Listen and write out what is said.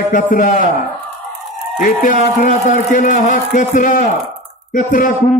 कचरा येत्या 18 तारखेला हा कचरा कचरा.